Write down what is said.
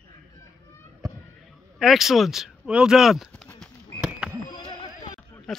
Excellent. Well done.